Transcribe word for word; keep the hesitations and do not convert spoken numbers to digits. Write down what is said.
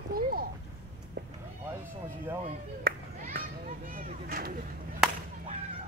Cool. Why is so much yelling?